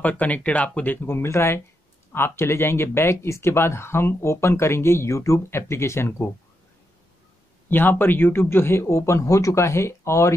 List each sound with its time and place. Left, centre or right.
0.0 s speech: centre
1.0 s speech: left
7.7 s speech: left